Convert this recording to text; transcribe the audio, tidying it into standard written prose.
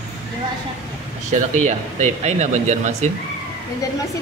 Jawa Syarqiyah. الشرقية. طيب، أين بنجرماسين؟ Banjarmasin.